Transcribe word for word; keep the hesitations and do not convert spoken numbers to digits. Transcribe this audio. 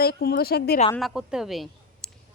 এই কুমড়ো শাক দিয়ে রান্না করতে হবে।